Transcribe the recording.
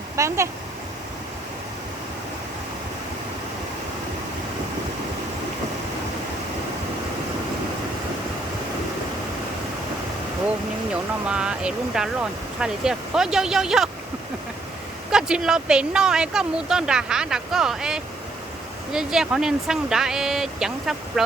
Pais ua ntej. Ua me nyuam no mas es lub nra loj tshaj li thiab. Yau yau yau, koj tsis los pem no es koj mus tau nram hav nram koj es ze ze qhov niag ntxhee nrad es ceev tshaj plaws.